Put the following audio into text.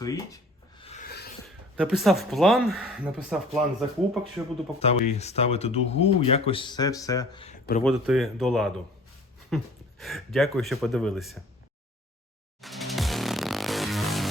Стоїть. Написав план закупок, що я буду ставити дугу, якось все приводити до ладу. Дякую, що подивилися.